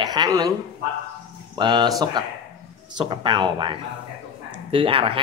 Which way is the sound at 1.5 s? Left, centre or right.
Centre.